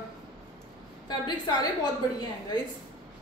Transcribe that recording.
Fabric सारे बहुत बढ़िया हैं गाइस।